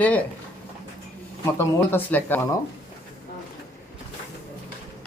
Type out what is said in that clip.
మొత్తం మూడు అంతస్తులు లెక్క మనం.